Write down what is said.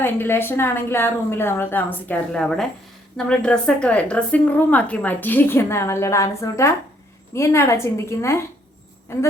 Ventilation ആണെങ്കിൽ ആ റൂമിൽ നമ്മൾ താമസിക്കാറില്ല. അവിടെ നമ്മൾ ഡ്രസ്സൊക്കെ ഡ്രസ്സിങ് റൂമാക്കി മാറ്റിയിരിക്കുന്നതാണല്ലോടാ. അനസൂട്ടാ, നീ എന്നാടാ ചിന്തിക്കുന്നേ? എന്താ?